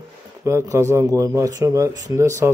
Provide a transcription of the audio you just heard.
və qazan qoymaq üçün və üstündə saz.